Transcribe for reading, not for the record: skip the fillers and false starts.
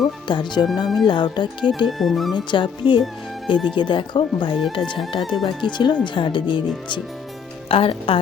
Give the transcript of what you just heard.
তার জন্য আমি লাউটা কেটে উনুনে চাপিয়ে এদিকে দেখো বাইরেটা ঝাঁটাতে বাকি ছিল, ঝাঁট দিয়ে দিচ্ছি। আর।